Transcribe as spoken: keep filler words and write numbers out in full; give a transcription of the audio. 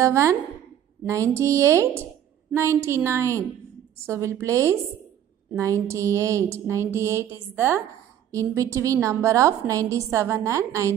Seven, ninety-eight, ninety-nine. So we'll place ninety-eight. ninety-eight is the in between number of ninety-seven and ninety.